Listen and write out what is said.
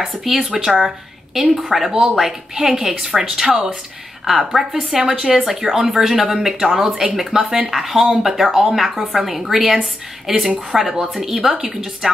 Recipes, which are incredible, like pancakes, French toast, breakfast sandwiches, like your own version of a McDonald's Egg McMuffin at home, but they're all macro-friendly ingredients. It is incredible. It's an ebook. You can just download.